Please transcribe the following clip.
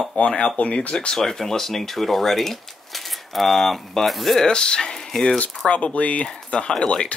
On Apple Music, so I've been listening to it already. But this is probably the highlight.